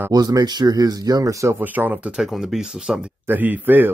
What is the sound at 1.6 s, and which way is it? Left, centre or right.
Speech, right.